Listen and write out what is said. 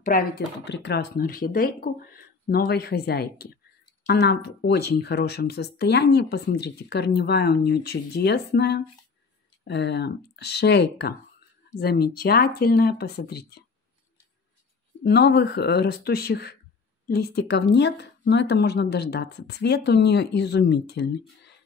Отправить эту прекрасную орхидейку новой хозяйке. Она в очень хорошем состоянии. Посмотрите, корневая у нее чудесная. Шейка замечательная. Посмотрите. Новых растущих листиков нет, но это можно дождаться. Цвет у нее изумительный.